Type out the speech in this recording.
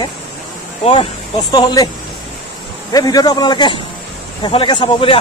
বৰ কষ্ট হ'ল দেই। এই ভিডিঅ'টো আপোনালোকে শেষলৈকে চাব বুলি।